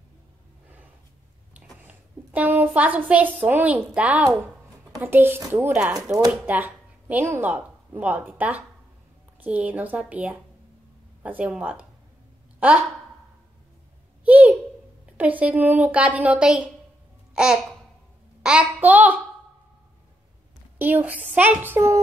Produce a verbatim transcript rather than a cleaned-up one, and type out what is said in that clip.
Então eu faço feições e tal. A textura doida. Menos mod, mod, tá? Que não sabia fazer um mod. Ah! Ih! Pensei num lugar e não tem eco. Eco! E o sétimo.